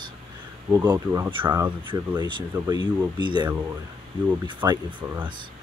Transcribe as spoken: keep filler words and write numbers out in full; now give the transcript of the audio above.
We'll go through our trials and tribulations, but you will be there, Lord. You will be fighting for us.